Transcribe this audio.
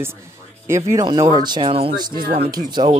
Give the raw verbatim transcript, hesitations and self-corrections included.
If you don't know her channel, this woman keeps a whole